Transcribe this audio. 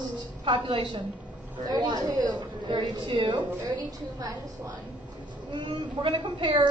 Population? 32. 32. 32 minus 1. We're going to compare.